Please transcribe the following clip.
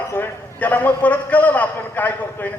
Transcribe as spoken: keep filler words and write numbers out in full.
त्याला मग परत कळलं आपण काय करतोय.